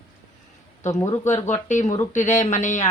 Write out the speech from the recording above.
তো মুরুকের গড়টি মুরুকটিরে মানে।